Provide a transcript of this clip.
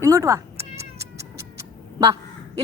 ഇങ്ങോട്ട് വാ, വാ.